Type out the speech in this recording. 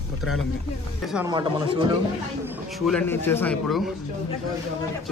ఉత్తరాలు ఉంది చేసాం అనమాట. మన షూలన్నీ ఇచ్చేసాం ఇప్పుడు.